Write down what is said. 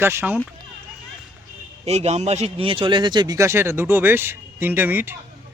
বিকাশ sound. এই গ্রামবাসী নিয়ে চলে এসেছে বিকাশের দুটো বেশ, তিনটে মিট।